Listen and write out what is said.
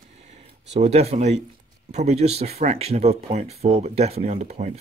So we're definitely probably just a fraction above 0.4, but definitely under 0.5.